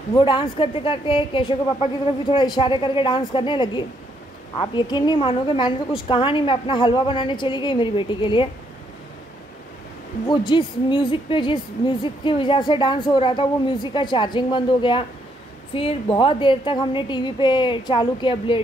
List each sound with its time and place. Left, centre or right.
0.1 s a woman's voice: centre
10.2 s a woman's voice: centre